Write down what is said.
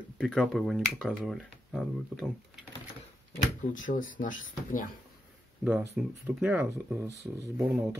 Пикап его не показывали. Надо будет потом. Вот получилась наша ступня. Да, ступня сборного.